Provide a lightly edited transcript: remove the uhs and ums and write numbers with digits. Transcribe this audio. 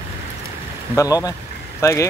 มันเป็นลบไหมใส่เก